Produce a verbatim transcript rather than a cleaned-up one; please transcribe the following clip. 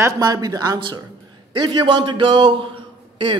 That might be the answer. If you want to go in.